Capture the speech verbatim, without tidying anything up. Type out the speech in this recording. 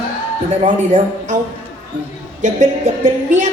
เป็นนักร้องดีแล้ว เอา อยากเป็นอยากเป็นเมีย